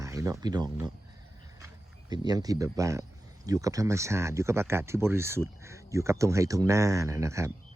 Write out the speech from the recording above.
ายเนาะพี่น้องเนาะ เป็นอิหยังที่แบบว่าอยู่กับธรรมชาติ อยู่กับอากาศที่บริสุทธิ์ อยู่กับทุ่งไร่ทุ่งนานะครับ